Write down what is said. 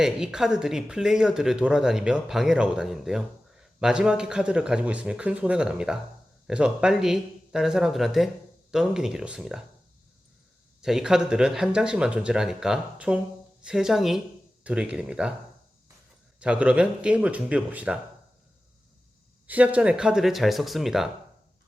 이 카드들이 플레이어들을 돌아다니며 방해를 하고 다니는데요. 마지막에 카드를 가지고 있으면 큰 손해가 납니다. 그래서 빨리 다른 사람들한테 떠넘기는 게 좋습니다. 자, 이 카드들은 한 장씩만 존재를 하니까 총 3장이 들어있게 됩니다. 자, 그러면 게임을 준비해 봅시다. 시작 전에 카드를 잘 섞습니다.